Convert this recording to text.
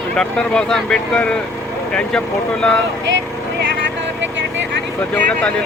Doctor Babasaheb Ambedkar यांच्या फोटोला सजवण्यात आलेलं.